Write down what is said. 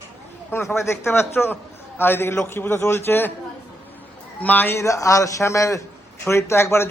তোমরা সবাই দেখতে পাচ্ছ। আর এদিকে লক্ষ্মী পুজো চলছে। মাহির আর শ্যামের শরীরটা একবারে।